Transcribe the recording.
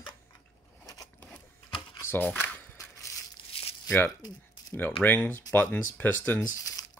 So we got, you know, rings, buttons, pistons,